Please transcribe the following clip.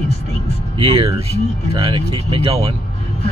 years, trying to keep me going.